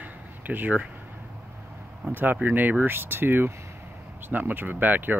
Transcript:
because you're on top of your neighbors. Two, it's not much of a backyard.